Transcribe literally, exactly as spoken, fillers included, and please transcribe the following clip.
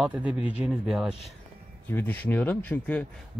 Rahat edebileceğiniz bir araç gibi düşünüyorum. Çünkü